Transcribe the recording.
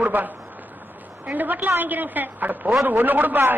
கொடுப்பா. ரெண்டு பொட்டலம் வாங்கிக்கிறேங்க சார். அட போதும், ஒண்ணு கொடுப்பா.